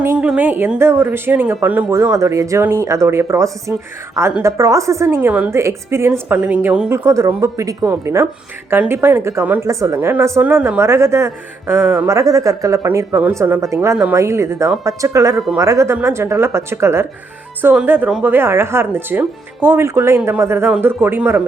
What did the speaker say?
நீங்களுமே எந்த ஒரு விஷயம் நீங்கள் பண்ணும்போதும் அதோடைய ஜேர்னி, அதோடைய ப்ராசஸிங், அந்த ப்ராசஸை நீங்கள் வந்து எக்ஸ்பீரியன்ஸ் பண்ணுவீங்க, உங்களுக்கும் அது ரொம்ப பிடிக்கும் அப்படின்னா கண்டிப்பாக எனக்கு கமெண்ட்டில் சொல்லுங்கள். நான் சொன்ன அந்த மரகத கற்களை பண்ணியிருப்பாங்கன்னு சொன்னேன் பார்த்தீங்களா, அந்த மயில் இதுதான் பச்சை கலர் இருக்கும். மரகதம்னா ஜென்ரலாக பச்சை கலர். ஸோ வந்து அது ரொம்பவே அழகாக இருந்துச்சு. கோவிலுக்குள்ளே இந்த மாதிரி தான் வந்து ஒரு கொடிமரம்.